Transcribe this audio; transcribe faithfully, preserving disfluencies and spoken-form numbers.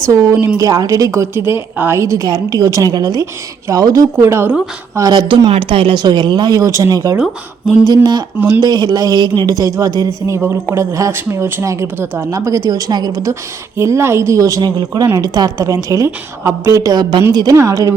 So ನಿಮಗೆ already ಗೊತ್ತಿದೆ, ಆ ಐದು ಗ್ಯಾರಂಟಿ ಯೋಜನೆಗಳಲ್ಲಿ ಯಾವುದೂ ಕೂಡ ಅವರು ರದ್ದು ಮಾಡ್ತಾ ಇಲ್ಲ. ಸೊ ಎಲ್ಲ ಯೋಜನೆಗಳು ಮುಂದಿನ ಮುಂದೆ ಎಲ್ಲ ಹೇಗೆ ನಡೀತಾ ಇದ್ವೋ ಅದೇ ರೀತಿಯೇ ಇವಾಗಲೂ ಕೂಡ ಗೃಹಲಕ್ಷ್ಮಿ ಯೋಜನೆ ಆಗಿರ್ಬೋದು ಅಥವಾ ಅನ್ನಭಾಗ್ಯದ ಯೋಜನೆ ಆಗಿರ್ಬೋದು, ಎಲ್ಲ ಐದು ಯೋಜನೆಗಳು ಕೂಡ ನಡೀತಾ ಇರ್ತವೆ ಅಂತ ಹೇಳಿ ಅಪ್ಡೇಟ್ ಬಂದಿದೆ. ನಾನು ಆಲ್ರೆಡಿ.